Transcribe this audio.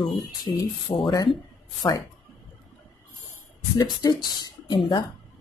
2, 3, 4 and 5. Slip stitch in the